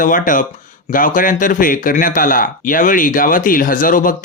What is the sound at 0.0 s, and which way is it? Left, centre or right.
Speech, left.